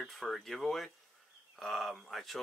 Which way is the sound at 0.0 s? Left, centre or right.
Centre.